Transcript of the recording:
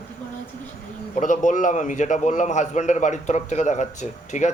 ওটা তো বললাম আমি, যেটা বললাম হাজব্যান্ডের বাড়ির তরফ থেকে দেখাচ্ছে, ঠিক আছে।